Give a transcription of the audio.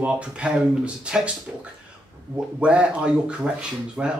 Are preparing them as a textbook, where are your corrections? Where